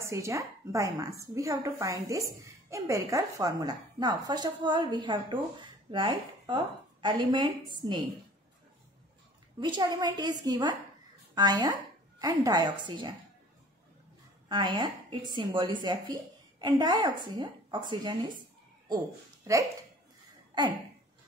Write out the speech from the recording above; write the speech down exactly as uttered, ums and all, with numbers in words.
Oxygen by mass. We have to find this empirical formula. Now first of all we have to write a element's name. Which element is given? Iron and dioxygen. Iron, its symbol is Fe, and dioxygen, oxygen is O, right? And